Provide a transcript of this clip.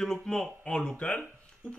Développement en local ou